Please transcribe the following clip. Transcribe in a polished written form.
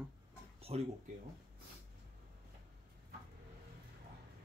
버리고 올게요.